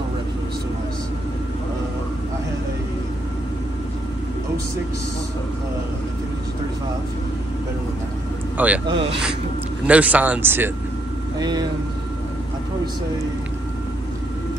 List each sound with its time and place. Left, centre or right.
8.5 s speech: centre
9.8 s speech: centre